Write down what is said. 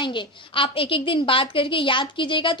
आप एक एक दिन बात करके याद कीजिएगा।